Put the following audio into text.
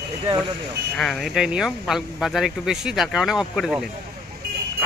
এটাই হলো নিয়ম। হ্যাঁ, এটাই নিয়ম। বাজার একটু বেশি, যার কারণে অফ করে দিলেন।